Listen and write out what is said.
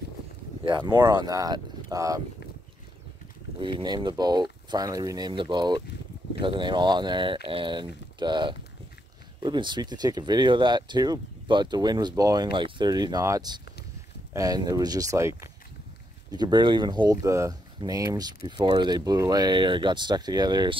Yeah, more on that. We named the boat, finally renamed the boat, got the name all on there, and it would have been sweet to take a video of that too, but the wind was blowing like 30 knots, and it was just like, you could barely even hold the names before they blew away or got stuck together.